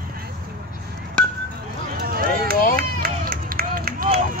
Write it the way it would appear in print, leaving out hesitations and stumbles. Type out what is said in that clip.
There you go.